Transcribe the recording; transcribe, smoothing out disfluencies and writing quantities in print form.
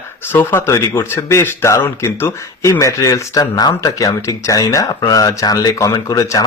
Sofa তৈরি করছে, বেশ দারুণ। কিন্তু এই ম্যাটেরিয়ালসটার নামটা কি আমি ঠিক জানি না, আপনারা জানলে কমেন্ট করে জানাবেন।